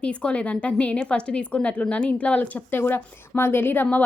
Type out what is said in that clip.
తీసుకోలేదంట. నేనే ఫస్ట్ తీసుకున్నట్లున్నాను. ఇంట్లో వాళ్ళకి చెప్తే కూడా మాకు తెలియదమ్మా.